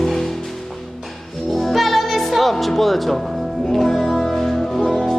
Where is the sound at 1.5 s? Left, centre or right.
Centre.